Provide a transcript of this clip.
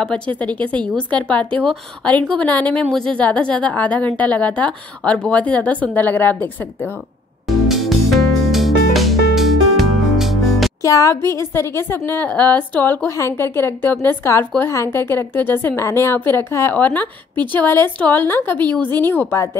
आप अच्छे तरीके से यूज़ कर पाते हो। और इनको बनाने में मुझे ज़्यादा से ज़्यादा आधा घंटा लगा था और बहुत ही ज़्यादा सुंदर लग रहा है, आप देख सकते हो। क्या आप भी इस तरीके से अपने स्टॉल को हैंग करके रखते हो, अपने स्कार्फ को हैंग करके रखते हो जैसे मैंने यहाँ पे रखा है? और ना पीछे वाले स्टॉल ना कभी यूज़ ही नहीं हो पाते।